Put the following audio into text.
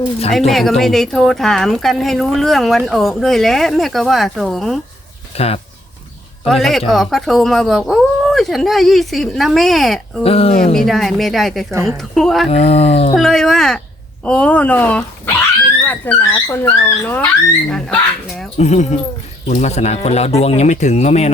ไอ้แม่ก็ไม่ได้โทรถามกันให้รู้เรื่องวันออกด้วยแหละแม่ก็ว่าสอง ครับ พอเลขออกเขาโทรมาบอก โอ้ยฉันได้20นะแม่เออแม่ไม่ได้แม่ได้แต่สองตัว เออ ก็เลยว่า โอ้นอบุญวาสนาคนเราเนาะนั่นเอาอีกแล้ว บุญวาสนาคนเราดวงยังไม่ถึงเนาะแม่